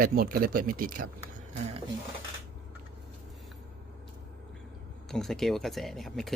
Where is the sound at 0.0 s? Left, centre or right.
Right.